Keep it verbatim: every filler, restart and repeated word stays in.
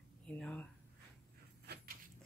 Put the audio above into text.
You know.